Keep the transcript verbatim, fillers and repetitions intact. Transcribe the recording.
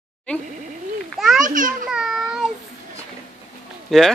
Yeah?